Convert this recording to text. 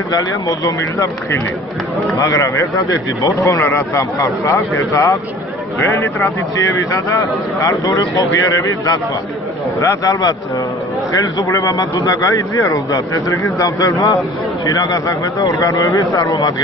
ძალიან მოზომილი და ფრთხილი. მაგრამ ერთადერთი მოთხოვნა რაც ამ ხალხს აქვს, ეს აქვს ძველი ტრადიციებისა და ქართული ყოფიერების დაცვა. რაც ალბათ ხელისუფლებამაც უნდა გაიზიაროს და წესრიგის დამცველმა შინაგან საქმეთა ორგანოების წარმომადგენლებმა.